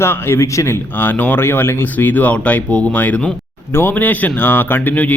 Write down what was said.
എവിക്ഷനിൽ നോറയോ അല്ലെങ്കിൽ ശ്രീതു ഔട്ടായി പോകുമായിരുന്നു. Nomination continue.